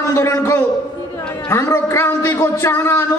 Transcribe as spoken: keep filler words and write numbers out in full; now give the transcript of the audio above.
आन्दोलनको, हाम्रो क्रान्तिको चाहना।